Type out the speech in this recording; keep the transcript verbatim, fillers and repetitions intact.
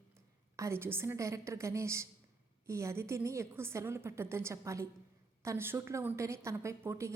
అది చూసిన డైరెక్టర్ గణేష్, ఈ అదితిని ఎక్కువ సెలవులు పెట్టొద్దని చెప్పాలి, తను షూట్లో ఉంటేనే తనపై పోటీగా.